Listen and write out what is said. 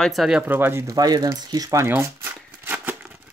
Szwajcaria prowadzi 2-1 z Hiszpanią.